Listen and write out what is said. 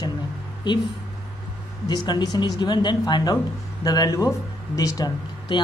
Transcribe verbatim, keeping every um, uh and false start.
में। If this condition is given then find out the value of this term. तो यहाँ।